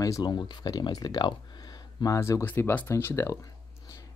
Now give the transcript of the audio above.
Mais longo, que ficaria mais legal. Mas eu gostei bastante dela.